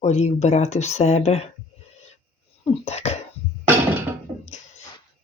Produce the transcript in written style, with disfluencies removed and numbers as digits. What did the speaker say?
Олію вбирати в себе. Так.